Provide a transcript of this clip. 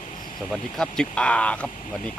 สวัสดีครับจึกอาครับวันนี้